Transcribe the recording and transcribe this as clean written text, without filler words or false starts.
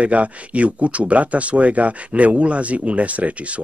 I u kuću brata svojega ne ulazi u nesreći svojoj.